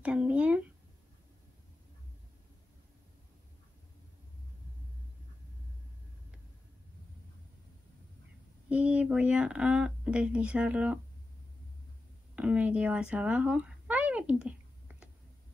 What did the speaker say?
También. Y voy a deslizarlo medio hacia abajo. ¡Ay, me pinté!